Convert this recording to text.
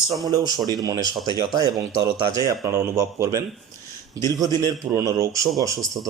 হলেও শরীর মনে সতেজতা এবং তরতাজাই আপনারা অনুভব করবেন। দীর্ঘদিনের পুরনো রোগশোক অসুস্থতা।